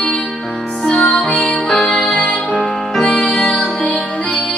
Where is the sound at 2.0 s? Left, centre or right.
Left.